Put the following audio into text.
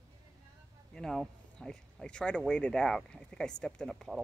You know, I try to wait it out. I think I stepped in a puddle.